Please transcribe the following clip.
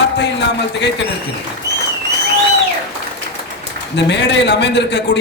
வார்த்தை இல்லாமல் திகைத்து நிற்கிறேன். இந்த மேடையில் அமைந்திருக்கக்கூடிய